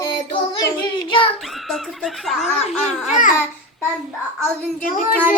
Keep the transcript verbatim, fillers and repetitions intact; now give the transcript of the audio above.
Dokuz dokuz dokuz. Ben, ben az önce bir tane.